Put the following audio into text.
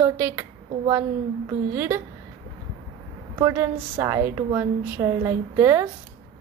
So take one bead, put inside one thread like this.